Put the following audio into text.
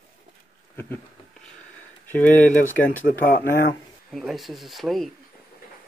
She really loves going to the park now. I think Lace is asleep.